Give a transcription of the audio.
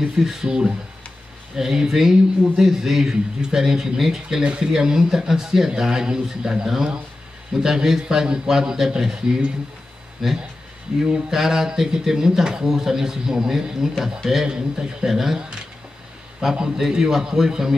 De fissura. E vem o desejo, diferentemente, que ele cria muita ansiedade no cidadão, muitas vezes faz um quadro depressivo, né? E o cara tem que ter muita força nesses momentos, muita fé, muita esperança, para poder, e o apoio familiar.